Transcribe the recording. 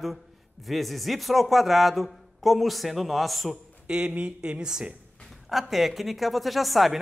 Vezes y ao quadrado como sendo o nosso MMC. A técnica você já sabe, né?